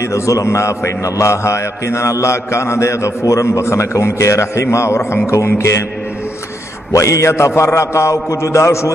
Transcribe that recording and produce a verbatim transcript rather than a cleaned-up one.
د ظلم نه، فإن الله یقینا الله کان دی غفورا بخښنه کوونکی، رحیما او رحم کوونکی. وإن یتفرقا او کو جدا شو.